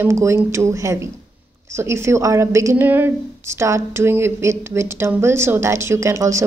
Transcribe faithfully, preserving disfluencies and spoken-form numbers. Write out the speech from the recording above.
Going too heavy. So if you are a beginner, start doing it with, with dumbbells so that you can also